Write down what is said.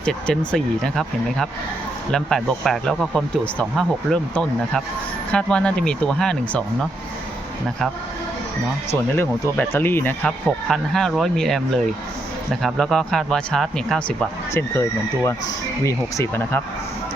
7 Gen 4 นะครับ เห็นไหมครับ แรม8บวก8แล้วก็ความจุ 256 เริ่มต้นนะครับ คาดว่าน่าจะมีตัว 512 เนาะ นะครับ เนาะส่วนในเรื่องของตัวแบตเตอรี่นะครับ 6,500 มิลลิแอมเลย นะครับ แล้วก็คาดว่าชาร์จเนี่ย 90 วัตต์ เช่นเคยเหมือนตัว V60 นะครับ